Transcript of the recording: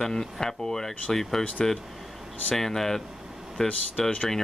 Then Apple had actually posted saying that this does drain your